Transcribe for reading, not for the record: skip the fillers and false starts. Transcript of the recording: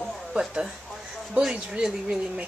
But the booties really, really make